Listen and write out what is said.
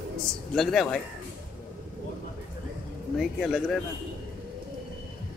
लग रहा है भाई, नहीं क्या लग रहा है ना?